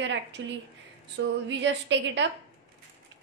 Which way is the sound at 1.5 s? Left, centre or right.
Right.